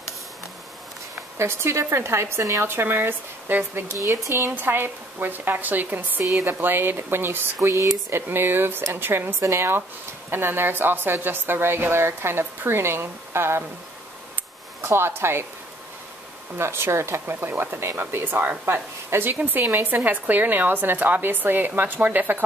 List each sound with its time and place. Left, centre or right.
1.4 s speech: right
3.9 s speech: right
4.5 s a woman's voice: right
8.1 s a woman's voice: right
14.8 s speech: right
16.5 s a woman's voice: right
18.7 s a woman's voice: right
19.3 s a woman's voice: right